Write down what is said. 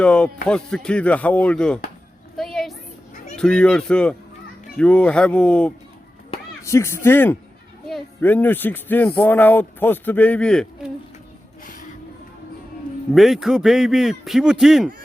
Your first kid, how old? 2 years. 2 years. You have 16. Yes. When you 16, born out first baby. Make baby 15.